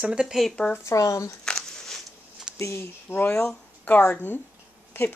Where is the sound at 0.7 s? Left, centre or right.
Left.